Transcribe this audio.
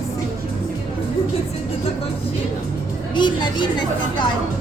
Сьогодні так вообще. Вільно, вільно сідай.